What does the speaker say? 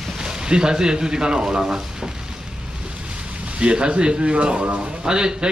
你台式盐酥鸡敢若予人啊？是的，台式盐酥鸡敢若予人啊？啊，这。